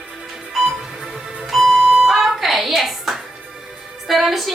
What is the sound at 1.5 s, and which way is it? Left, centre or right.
Music, centre.